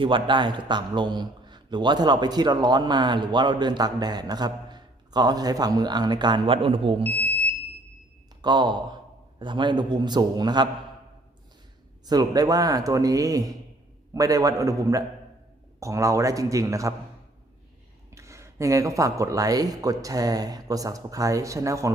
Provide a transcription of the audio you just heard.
ที่วัดได้ก็ต่ำลง หรือว่าถ้าเราไปที่ร้อนๆมา หรือว่าเราเดินตากแดดนะครับ ก็เอาใช้ฝ่ามืออังในการวัดอุณหภูมิ ก็จะทำให้อุณหภูมิสูงนะครับ สรุปได้ว่าตัวนี้ไม่ได้วัดอุณหภูมิของเราได้จริง ๆ นะครับ ยังไงก็ฝากกดไลค์ กดแชร์ กด Subscribe Channel ของ